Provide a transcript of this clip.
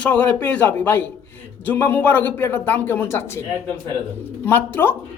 সহকারে পেয়ে যাবে ভাই। জুম্মা মুবারকের পেয়ারটার দাম কেমন চাচ্ছে? একদম 4000। মাত্র।